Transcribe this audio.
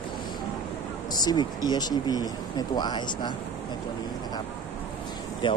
Civic eHEV ในตัว RS นะ ในตัวนี้นะครับ เดี๋ยว